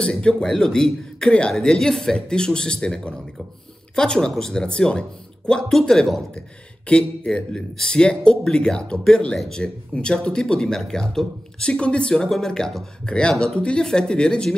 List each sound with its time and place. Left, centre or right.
0.0 s a woman's voice: centre